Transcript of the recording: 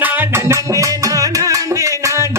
நானே நானே.